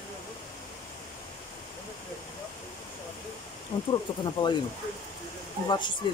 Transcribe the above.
Он турок только наполовину. 26 лет.